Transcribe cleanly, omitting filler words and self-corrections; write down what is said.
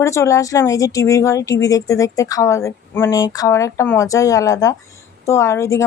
চলে আসলাম এই যে টিভির ঘরে, টিভি দেখতে দেখতে খাওয়া, মানে খাওয়ার একটা মজাই আলাদা। তো আর ওইদিকে।